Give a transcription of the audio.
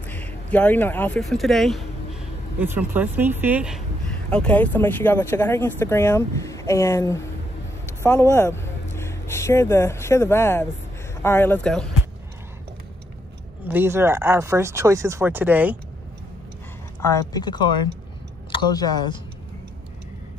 You already know outfit from today. It's from Plus Me Fit. Okay, so make sure y'all go check out her Instagram and follow up. Share the vibes. All right, let's go. These are our first choices for today. All right, pick a card. Close your eyes.